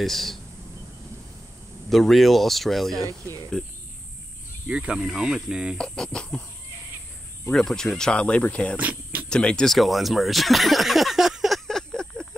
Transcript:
The real Australia. So cute. You're coming home with me. We're gonna put you in a child labor camp to make Disco Lines merch.